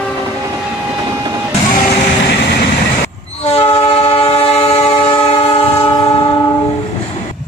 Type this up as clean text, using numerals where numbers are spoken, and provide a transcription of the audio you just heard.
(no speech)